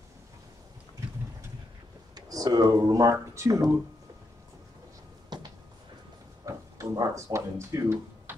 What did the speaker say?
So remark 2, remarks 1 and 2.